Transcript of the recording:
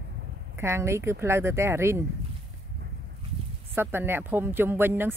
ខាងនេះគឺផ្លូវទៅផ្ទះអារិនសុទ្ធតែអ្នកភូមិជុំវិញនឹង។